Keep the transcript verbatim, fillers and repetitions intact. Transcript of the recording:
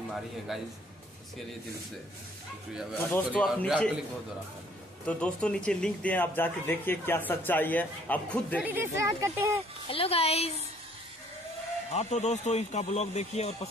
मारी है गाइस, इसके लिए दिल से शुक्रिया। तो दोस्तों आप नीचे बहुत बड़ा। तो दोस्तों नीचे लिंक दिए, आप जाके देखिए क्या सच्चाई है, आप खुद देखिए। स्टार्ट करते हैं। Hello guys. हाँ तो दोस्तों इसका ब्लॉग देखिए और।